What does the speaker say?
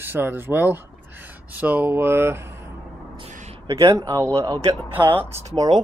Side as well. So again, I'll get the parts tomorrow.